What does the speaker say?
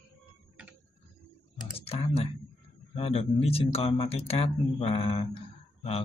Start này, nó được list trên CoinMarketCap và.